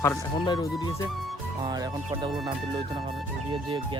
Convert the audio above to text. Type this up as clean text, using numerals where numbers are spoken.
কারণ এখন ভাই রোদ উঠে গেছে, আর এখন পর্দাগুলো না তুললে হইতো না, কারণ এদিকে যে।